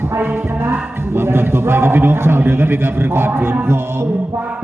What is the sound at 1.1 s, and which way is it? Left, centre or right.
A man's voice, right.